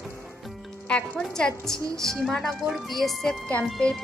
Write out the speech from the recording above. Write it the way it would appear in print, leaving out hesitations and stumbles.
এখন যাচ্ছি সীমানগর বিএসএফ ক্যাম্পের।